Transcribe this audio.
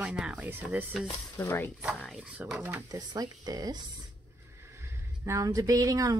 Going that way, so this is the right side. So we want this like this. Now I'm debating on